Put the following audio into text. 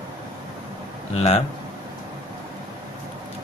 Lam.